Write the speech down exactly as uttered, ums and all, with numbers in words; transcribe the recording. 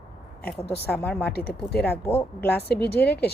এখন তো সামার, মাটিতে পুঁতে রাখবো, গ্লাসে ভিজিয়ে রেখে।